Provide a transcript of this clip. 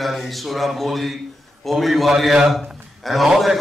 Irani, Sohrab Modi, Homi Wadia, and all their